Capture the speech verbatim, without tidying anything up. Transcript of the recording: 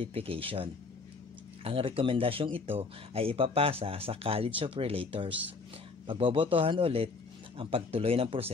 Certification. Ang rekomendasyong ito ay ipapasa sa College of Relators. Pagbobotohan ulit ang pagtuloy ng proseso.